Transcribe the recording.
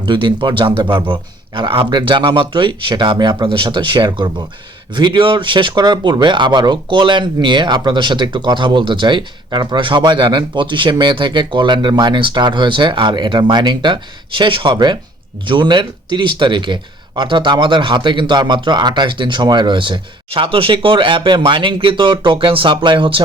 2 দিন পর জানতে পারবো। আর আপডেট জানা মাত্রই সেটা আমি আপনাদের সাথে শেয়ার করব। ভিডিও শেষ করার পূর্বে আবারও কোল্যান্ড নিয়ে আপনাদের সাথে একটু কথা বলতে চাই, কারণ আপনারা সবাই জানেন 25শে মে থেকে কোল্যান্ডের মাইনিং স্টার্ট হয়েছে, আর এটার মাইনিংটা শেষ হবে জুনের 30 তারিখে। অর্থাৎ আমাদের হাতে কিন্তু আর মাত্র 28 দিন সময় রয়েছে। সাতোশি কোর অ্যাপে মাইনিংকৃত টোকেন সাপ্লাই হচ্ছে।